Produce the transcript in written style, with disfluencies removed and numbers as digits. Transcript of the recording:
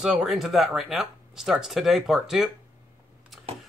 So we're into that right now. Starts today, part 2.